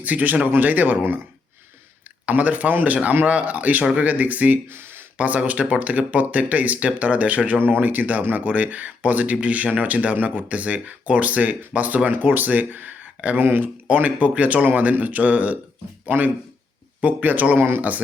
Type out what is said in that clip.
সিচুয়েশনে কখনো যাইতে পারবো না। আমাদের ফাউন্ডেশন, আমরা এই সরকারকে দেখছি 5 আগস্টের পর থেকে প্রত্যেকটা স্টেপ তারা দেশের জন্য অনেক চিন্তাভাবনা করে পজিটিভ ডিসিশন নেওয়ার চিন্তাভাবনা করতেছে, করছে, বাস্তবায়ন করছে এবং অনেক প্রক্রিয়া চলমান আছে।